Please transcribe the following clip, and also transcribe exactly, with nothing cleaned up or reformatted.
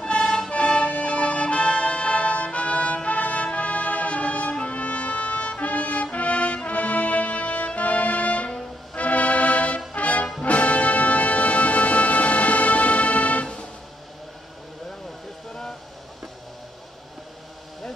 Благодаря на оркестъра.